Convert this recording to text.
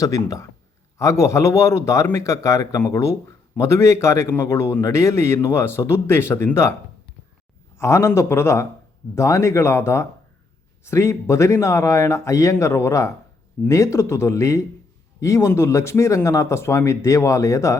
ಹಾಗೂ ಹಲವಾರು ಧಾರ್ಮಿಕ ಕಾರ್ಯಕ್ರಮಗಳು, ಮದುವೆ ಕಾರ್ಯಕ್ರಮಗಳು ನಡೆಯಲಿ ಎನ್ನುವ ಸದುದ್ದೇಶದಿಂದ ಆನಂದಪುರದ ದಾನಿಗಳಾದ ಶ್ರೀ ಬದರಿನಾರಾಯಣ ಅಯ್ಯಂಗರವರ ನೇತೃತ್ವದಲ್ಲಿ ಈ ಒಂದು ಲಕ್ಷ್ಮೀ ರಂಗನಾಥ ಸ್ವಾಮಿ ದೇವಾಲಯದ.